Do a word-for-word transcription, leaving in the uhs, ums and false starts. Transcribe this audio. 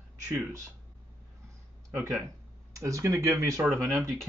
Choose. Okay, this is gonna give me sort of an empty